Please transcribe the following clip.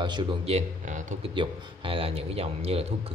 Cao su đuông gen, thuốc kích dục hay là những cái dòng như là thuốc.